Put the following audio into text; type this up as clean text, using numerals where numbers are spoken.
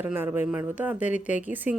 By ಮಾಡ್ಬೋದು. ಅದೇ ರೀತಿಯಾಗಿ.